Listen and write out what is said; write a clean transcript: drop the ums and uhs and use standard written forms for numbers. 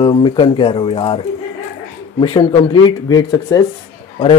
मिकन कह रहे हो यार। Mission complete, great success. और।